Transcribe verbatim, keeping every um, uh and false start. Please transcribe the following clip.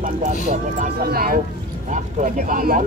มันจะเกิดจากการกำเดานะเกิดจากการร้อน